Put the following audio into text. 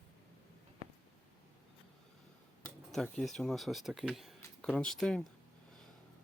Так, есть у нас ось такий кронштейн.